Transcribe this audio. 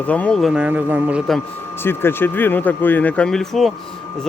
Замовлена, я не знаю, може, там сітка чи дві, ну такої не камільфо.